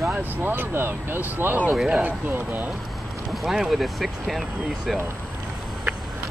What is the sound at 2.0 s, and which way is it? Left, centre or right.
Speech, right.